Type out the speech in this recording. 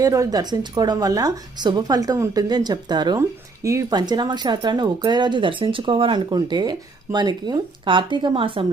రోజు దర్శించుకోవడం వల్ల శుభ ఫలితం ఉంటుంది అని చెప్తారు. ఈ పంచరామ క్షేత్రాన్ని ఒకే రోజు దర్శించుకోవాలనుకుంటే మనకి కార్తీక మాసంలో.